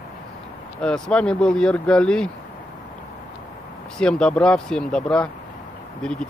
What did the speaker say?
С вами был Ергали. Всем добра, всем добра. Берегите.